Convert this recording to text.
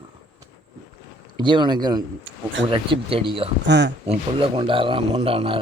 ஜீவனுக்கு ஒரு ரட்சிப்பு தேடிக்கோ. உன் புள்ள கொண்டாடுறான் மூன்றாம் நாள்.